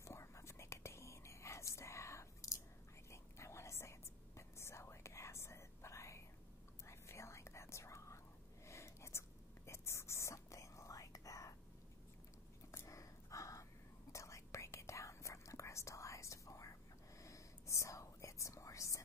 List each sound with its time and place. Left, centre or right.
0.0 s whispering: left
12.7 s gasp: left
14.1 s whispering: left